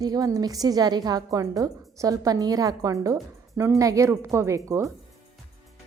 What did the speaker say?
ಈಗ ಒಂದು ಮಿಕ್ಸಿ ಜಾರಿಗೆ ಹಾಕ್ಕೊಂಡು ಸ್ವಲ್ಪ ನೀರು ಹಾಕ್ಕೊಂಡು ನುಣ್ಣಗೆ ರುಬ್ಕೋಬೇಕು.